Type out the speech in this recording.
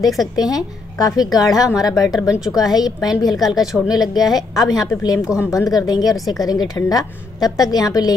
देख सकते हैं काफ़ी गाढ़ा हमारा बैटर बन चुका है। ये पैन भी हल्का हल्का छोड़ने लग गया है। अब यहाँ पे फ्लेम को हम बंद कर देंगे और इसे करेंगे ठंडा। तब तक यहाँ पे।